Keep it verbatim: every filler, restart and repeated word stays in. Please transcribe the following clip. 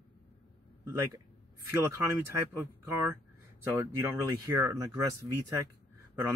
like fuel economy type of car, so you don't really hear an aggressive V TEC. But on